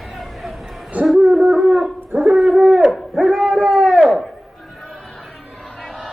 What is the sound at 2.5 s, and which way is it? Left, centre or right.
Hoot, centre.